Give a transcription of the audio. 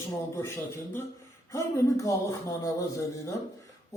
14 şəklində hər birini qalıqla əvəz edirəm.